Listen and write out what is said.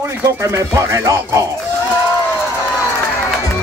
Público que me pone loco.